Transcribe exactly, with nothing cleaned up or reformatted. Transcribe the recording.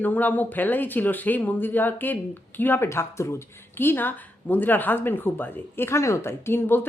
নোংরামো ফেলাই ছিল, সেই মন্দিরাকে কীভাবে ঢাকতো রোজ, কি না মন্দিরার হাজব্যান্ড খুব বাজে। এখানেও তাই, টিন বলতে।